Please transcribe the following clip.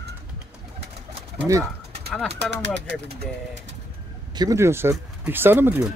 Ne? Anahtarım var cebinde. Kimi diyorsun sen? İhsan'ı mı diyorsun?